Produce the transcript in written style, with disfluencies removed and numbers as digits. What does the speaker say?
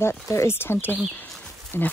That there is tenting. And if